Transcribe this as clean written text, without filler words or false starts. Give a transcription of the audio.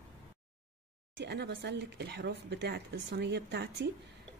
أنا بسلك الحراف بتاعه الصينية بتاعتي.